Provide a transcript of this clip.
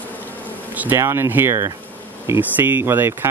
It's down in here. You can see where they've kind